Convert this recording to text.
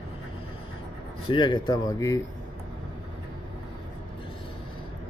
Si ya que estamos aquí.